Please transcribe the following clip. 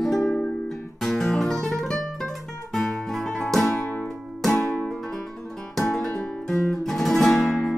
(no speech)